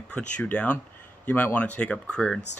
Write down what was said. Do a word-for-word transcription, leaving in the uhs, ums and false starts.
Puts you down, you might want to take up a career instead.